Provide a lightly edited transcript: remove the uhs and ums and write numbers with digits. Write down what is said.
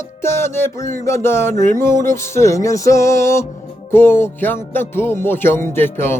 탄의 불바다를 무릅쓰면서 고향 땅 부모 형제.